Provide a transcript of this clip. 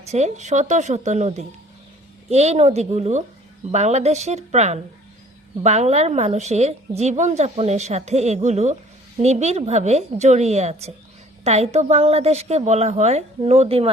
আছে শত শত নদী। এই নদীগুলো বাংলাদেশের প্রাণ। বাংলার মানুষের জীবনযাপনের সাথে এগুলো নিবিড়ভাবে জড়িয়ে আছে। তাই তো বাংলাদেশকে বলা হয় নদী।